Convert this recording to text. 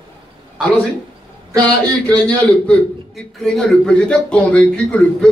Allons-y. Car il craignait le peuple. Il craignait le peuple. Il était convaincu que le peuple